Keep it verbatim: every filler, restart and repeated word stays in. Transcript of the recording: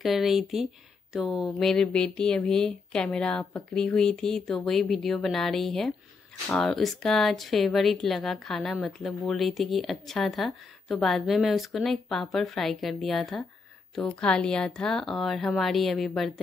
कर रही थी, तो मेरी बेटी अभी कैमरा पकड़ी हुई थी तो वही वीडियो बना रही है। और उसका आज फेवरेट लगा खाना, मतलब बोल रही थी कि अच्छा था। तो बाद में मैं उसको ना एक पापड़ फ्राई कर दिया था तो खा लिया था। और हमारी अभी बर्तन।